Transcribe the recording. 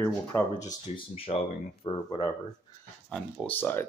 We'll probably just do some shelving for whatever on both sides.